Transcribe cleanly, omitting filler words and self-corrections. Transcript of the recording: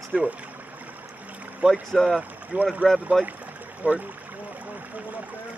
Let's do it. Bike's, you want to grab the bike? Or pull it up there?